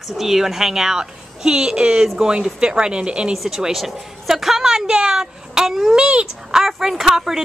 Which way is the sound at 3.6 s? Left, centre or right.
Centre.